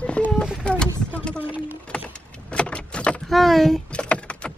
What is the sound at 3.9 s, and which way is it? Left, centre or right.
Vehicle, left.